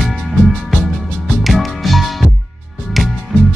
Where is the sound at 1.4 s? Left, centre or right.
Centre.